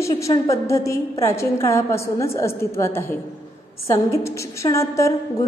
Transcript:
शिक्षण पद्धती प्राचीन काळापासूनच अस्तित्वात आहे. संगीत शिक्षणात तर.